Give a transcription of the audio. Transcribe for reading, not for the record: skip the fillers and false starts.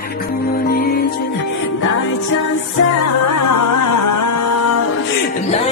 구원해준 나의 천사.